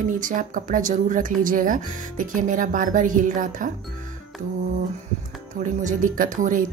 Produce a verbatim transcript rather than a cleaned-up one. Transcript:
नीचे आप कपड़ा ज़रूर रख लीजिएगा। देखिए मेरा बार बार हिल रहा था तो थोड़ी मुझे दिक्कत हो रही।